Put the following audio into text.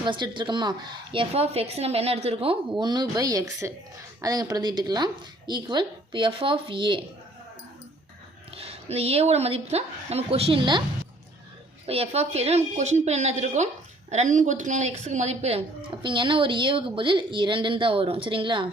First எடுத்துருக்கோமா? F of X நம்ம என்ன எடுத்திருக்கோம்? 1 பை எக்ஸு. அதை இங்கே பிரதிட்டுக்கலாம். ஈக்குவல் இப்போ எஃப் ஆஃப் ஏ, இந்த ஏவோட மதிப்பு தான் நம்ம கொஷினில். இப்போ எஃப் ஆஃப் ஏ நமக்கு கொஷின் பண்ண என்ன எடுத்திருக்கோம்? ரெண்டுன்னு கொடுத்துருக்காங்க எக்ஸுக்கு மதிப்பு. அப்போ இங்கே என்ன ஒரு ஏவுக்கு பதில் இரண்டுன்னு தான் வரும், சரிங்களா?